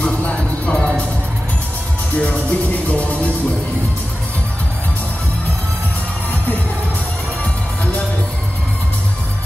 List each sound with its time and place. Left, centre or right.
0.0 s music: left
2.1 s music: left